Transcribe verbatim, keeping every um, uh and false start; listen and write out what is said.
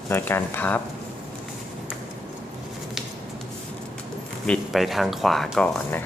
โดยการพับ บิดไปทางขวาก่อนนะ